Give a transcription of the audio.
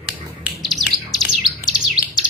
(no speech)